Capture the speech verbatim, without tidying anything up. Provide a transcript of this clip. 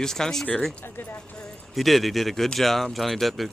He was kind of scary. A good actor. He did. He did a good job. Johnny Depp did.